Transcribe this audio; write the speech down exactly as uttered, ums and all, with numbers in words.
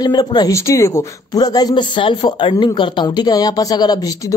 मेरा पूरा हिस्ट्री देखो, पूरा गाइस मैं सेल्फ अर्निंग करता हूँ, ठीक है। यहाँ पास अगर आप हिस्ट्री।